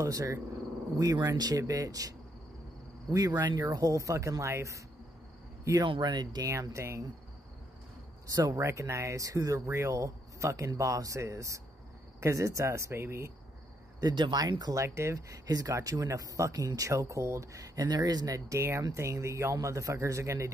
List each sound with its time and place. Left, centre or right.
0.0 s speech: right
5.9 s speech: right
6.5 s speech: right
8.5 s speech: right
13.9 s speech: right
14.7 s speech: right